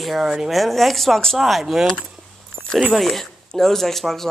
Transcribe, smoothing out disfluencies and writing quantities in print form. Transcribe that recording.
Here already, man. Xbox Live, man. If anybody knows Xbox Live.